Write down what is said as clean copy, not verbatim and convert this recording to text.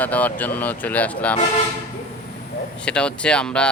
দেওয়ার জন্য চলে আসলাম। সেটা হচ্ছে আমরা